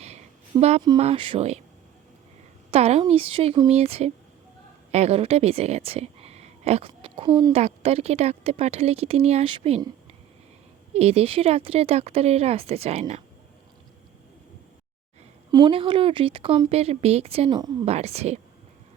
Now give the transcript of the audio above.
বাপ মা শোয়, তারাও নিশ্চয়ই ঘুমিয়েছে। 11টা বেজে গেছে। এখন ডাক্তারকে ডাকতে পাঠালে কি তিনি আসবেন? এদেশে রাত্রে ডাক্তারেরা আসতে চায় না। মনে হলো হৃদকম্পের বেগ যেন বাড়ছে।